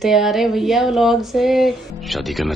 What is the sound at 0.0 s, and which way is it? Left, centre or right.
Speech, centre.